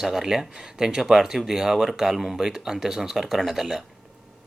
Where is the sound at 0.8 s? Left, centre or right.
Right.